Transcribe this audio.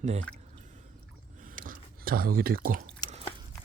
네. 자, 여기도 있고.